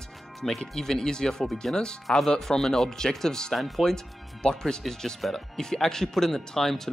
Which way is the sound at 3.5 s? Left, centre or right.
Centre.